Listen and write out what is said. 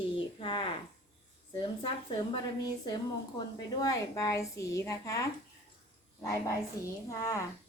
ค่ะ เสริมทรัพย์เสริมบารมีเสริมมงคลไปด้วยบายสีนะคะ ลายบายสีค่ะ